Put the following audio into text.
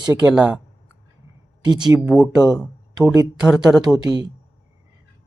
केला. तिची बोटं थोडी थरथरत होती.